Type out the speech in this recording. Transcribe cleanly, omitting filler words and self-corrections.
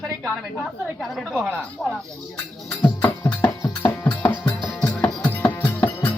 காண வேண்டும். அரசரை காண வேண்டும். போகலாம். போலாம்.